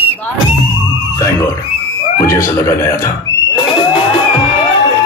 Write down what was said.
Thank God, मुझे ऐसा लगा नया था।